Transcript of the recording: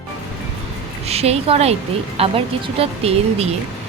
সেই কড়াইতে আবার কিছুটা তেল দিয়ে।